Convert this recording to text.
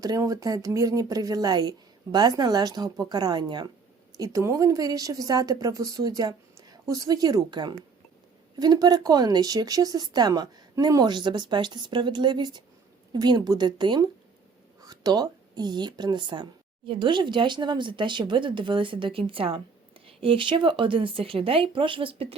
Отримувати надмірні привілеї без належного покарання. І тому він вирішив взяти правосуддя у свої руки. Він переконаний, що якщо система не може забезпечити справедливість, він буде тим, хто її принесе. Я дуже вдячна вам за те, що ви додивилися до кінця. І якщо ви один з цих людей, прошу вас підтримати.